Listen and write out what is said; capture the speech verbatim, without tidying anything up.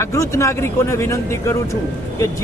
જાગૃત નાગરિકોને વિનંતી કરું છું કે.